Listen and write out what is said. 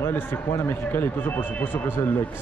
Nogales, Tijuana, Mexicali, todo eso por supuesto que es el